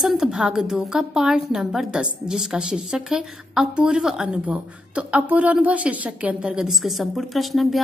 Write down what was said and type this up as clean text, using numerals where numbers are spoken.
बसंत भाग 2 का part number 10, जिसका शीर्षक है अपूर्व अनुभव। तो अपूर्व अनुभव शीर्षक के अंतर्गत इसके संपूर्ण प्रश्न।